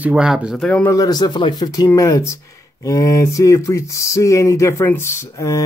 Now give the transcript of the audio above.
See what happens. I think I'm gonna let it sit for like 15 minutes and see if we see any difference.